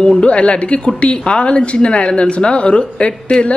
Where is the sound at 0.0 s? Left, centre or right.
Left.